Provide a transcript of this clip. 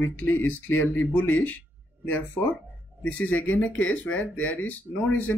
Weekly is clearly bullish. Therefore, this is again a case where there is no reason.